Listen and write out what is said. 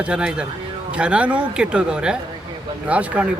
ಜನ ಇದ್ದಾರೆ. ಜನನೂ ಕೆಟ್ಟೋಗವ್ರೆ, ರಾಜಕಾರಣಿ.